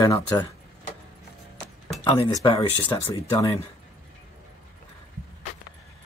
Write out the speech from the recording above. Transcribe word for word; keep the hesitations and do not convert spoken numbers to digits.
Going up to, I think this battery is just absolutely done in.